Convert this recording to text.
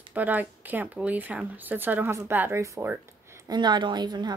But I can't believe him since I don't have a battery for it. And I don't even have.